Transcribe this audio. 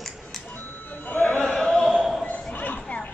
I can tell.